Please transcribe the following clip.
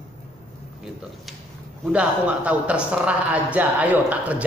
Gitu. Udah aku nggak tahu, terserah aja. Ayo tak kerja.